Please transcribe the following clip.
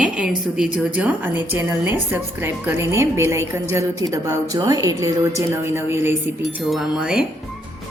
And સુધી જોજો અને ચેનલને સબસ્ક્રાઈબ કરીને બેલ આઇકન જરૂરથી દબાવજો, એટલે રોજે નવી નવી રેસીપી જોવા મળે.